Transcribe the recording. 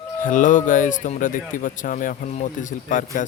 Hello guys, তোমরা দেখতে পাচ্ছ আমি এখন মতিঝিল পার্কে।